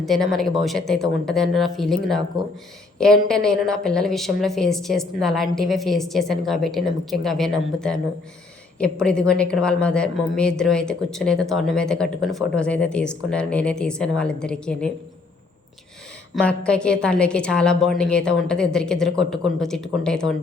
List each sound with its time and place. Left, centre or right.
0.0 s a woman's voice: centre
8.8 s a woman's voice: centre
16.3 s a woman's voice: centre